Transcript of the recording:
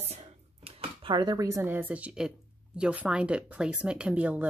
Part of the reason is you'll find that placement can be a little